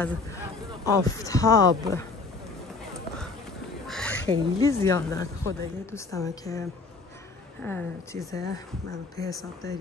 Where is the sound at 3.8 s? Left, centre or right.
Centre.